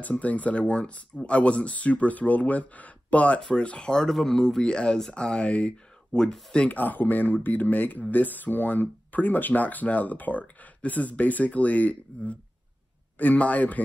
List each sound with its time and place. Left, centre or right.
0.0 s speech: left
6.7 s speech: left